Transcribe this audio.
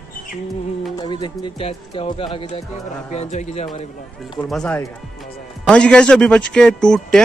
अभी देखेंगे क्या क्या होगा आगे जाके, और आप भी एंजॉय कीजिए हमारे ब्लॉग। बिल्कुल मजा आएगा। मजा आएगा। हाँ जी गाइस, अभी बज के 2:10।